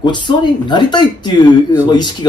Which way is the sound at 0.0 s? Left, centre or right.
Centre.